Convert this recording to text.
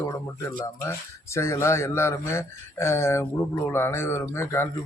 மட்டும் இல்லாமல் செயலாக எல்லாருமே குரூப்பில் உள்ள அனைவருமே.